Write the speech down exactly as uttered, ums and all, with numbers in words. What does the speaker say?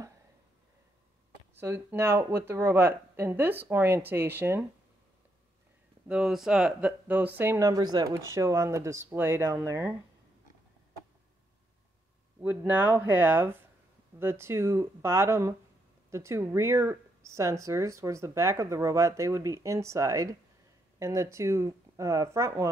So now with the robot in this orientation, those, uh, the, those same numbers that would show on the display down there would now have the two bottom, the two rear sensors towards the back of the robot, they would be inside, and the two uh, front ones.